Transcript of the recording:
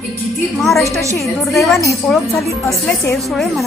महाराष्ट्राची दुर्दैवाने ओळख झाली असल्याचे सुळे म्हणाले.